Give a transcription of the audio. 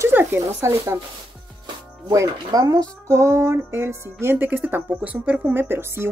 Es la que no sale tanto. Bueno, vamos con el siguiente, que este tampoco es un perfume, pero sí un